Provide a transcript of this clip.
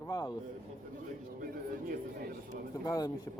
Ale Nie jestem zainteresowany. Wciągałem mi się.